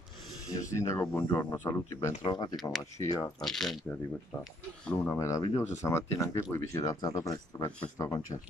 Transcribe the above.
Signor Sindaco, buongiorno, saluti, bentrovati con la scia argentea di questa luna meravigliosa. Stamattina anche voi vi siete alzato presto per questo concerto.